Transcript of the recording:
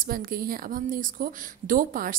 बन गई हैं। अब हमने इसको दो पार्ट्स।